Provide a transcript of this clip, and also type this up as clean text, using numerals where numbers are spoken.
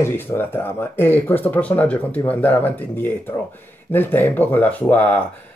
Esiste una trama e questo personaggio continua ad andare avanti e indietro nel tempo con la sua